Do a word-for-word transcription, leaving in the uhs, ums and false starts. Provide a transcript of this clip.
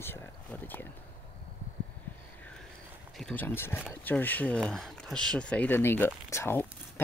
起来了，我的天，这都长起来了。这是它施肥的那个槽。